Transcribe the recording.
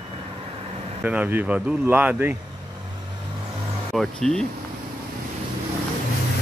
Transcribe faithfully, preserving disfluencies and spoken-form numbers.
Cena viva do lado, hein? Aqui.